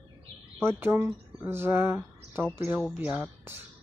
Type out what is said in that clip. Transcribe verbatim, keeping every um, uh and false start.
Пътюм за топлия обяд.